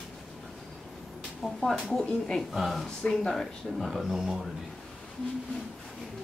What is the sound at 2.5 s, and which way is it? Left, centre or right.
Speech, centre.